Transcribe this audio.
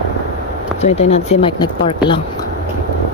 So, hintayin natin si Mike, nag-park lang.